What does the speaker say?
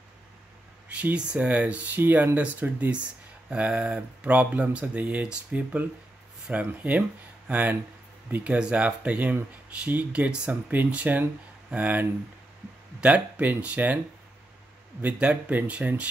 She understood these problems of the aged people from him, and because after him she gets some pension, and with that pension